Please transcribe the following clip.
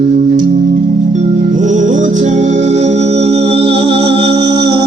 ও।